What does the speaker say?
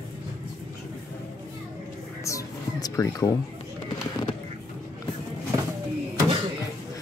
It's pretty cool.